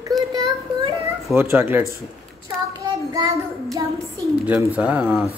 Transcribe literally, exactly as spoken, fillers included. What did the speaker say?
Four chocolates. Chocolate కాదు, జంప్సింగ్. జెమ్సా?